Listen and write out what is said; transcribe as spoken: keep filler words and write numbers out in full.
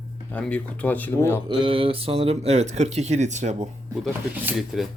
Hem bir kutu açılımı Bu yaptık. e, sanırım evet kırk iki litre bu. Bu da kırk iki litre.